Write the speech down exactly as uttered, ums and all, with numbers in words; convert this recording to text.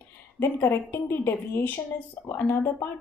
Then correcting the deviation is another part.